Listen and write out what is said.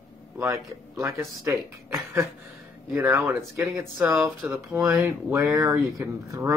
Like a steak. You know, and it's getting itself to the point where you can throw